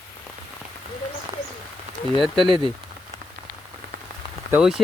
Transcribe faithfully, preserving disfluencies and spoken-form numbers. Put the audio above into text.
येतले ते तवशी.